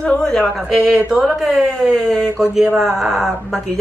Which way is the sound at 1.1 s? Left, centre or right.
Centre.